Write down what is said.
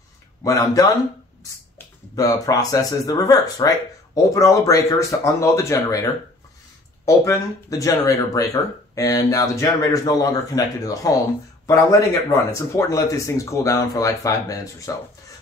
When I'm done, the process is the reverse, right? Open all the breakers to unload the generator. Open the generator breaker, and now the generator is no longer connected to the home, but I'm letting it run. It's important to let these things cool down for like 5 minutes or so.